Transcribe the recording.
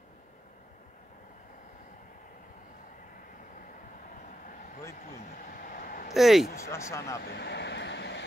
Băi, puiul meu. Ei! Sus așa n-avem.